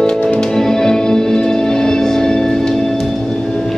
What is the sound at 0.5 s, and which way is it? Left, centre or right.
Music, centre.